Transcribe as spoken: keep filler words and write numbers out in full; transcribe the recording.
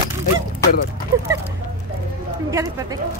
Ay, perdón. Ya desperté.